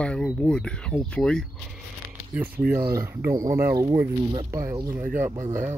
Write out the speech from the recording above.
Pile of wood, hopefully, if we don't run out of wood in that pile that I got by the house.